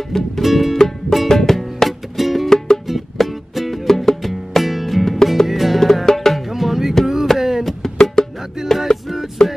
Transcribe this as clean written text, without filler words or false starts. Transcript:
Yeah, come on, we grooving. Nothing like roots.